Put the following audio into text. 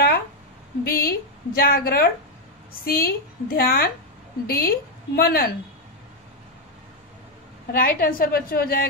B जागरण, सी ध्यान, D मनन। Right answer बच्चों हो जाएगा।